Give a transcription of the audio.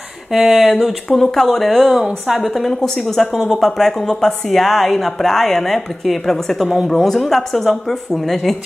Tipo no calorão, sabe? Eu também não consigo usar quando eu vou pra praia, quando eu vou passear aí na praia, né? Porque pra você tomar um bronze não dá pra você usar um perfume, né, gente?